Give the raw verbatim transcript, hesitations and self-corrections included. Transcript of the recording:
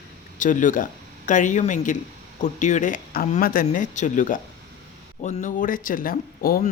ചൊല്ലുക. കഴിയുമെങ്കിൽ കുട്ടിയുടെ അമ്മ തന്നെ ചൊല്ലുക. ഒന്നുകൂടെ ചൊല്ലാം. ഓം.